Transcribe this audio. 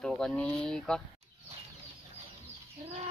Ito kanika.